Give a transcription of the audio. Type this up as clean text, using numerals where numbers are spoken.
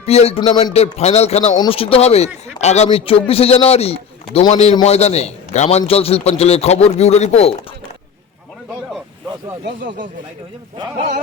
PL টুর্নামেন্টের final খেলা অনুষ্ঠিত হবে আগামী 24শে জানুয়ারি দোমানির ময়দানে। গ্রামাঞ্চল শিল্পাঞ্চলের খবর, ব্যুরো রিপোর্ট।